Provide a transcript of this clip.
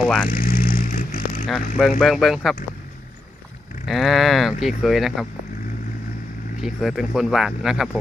หว่าน นะเบิงเบิงเบิงครับ พี่เคยนะครับ พี่เคยเป็นคนหว่านนะครับผม